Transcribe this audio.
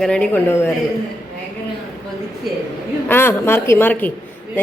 അംഗനവാടി കൊണ്ടുപോകുമായിരുന്നു. ആ, marquee marquee.